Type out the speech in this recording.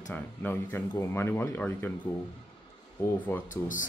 Time. Now you can go manually or you can go over to